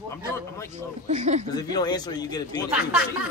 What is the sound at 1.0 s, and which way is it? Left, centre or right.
Speech, centre.